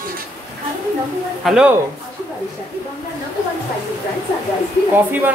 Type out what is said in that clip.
Hello, coffee.